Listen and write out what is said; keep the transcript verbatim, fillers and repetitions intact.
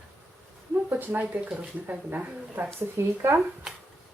Ну, починай ти, Каруш, нехай буде. Так, Софійка.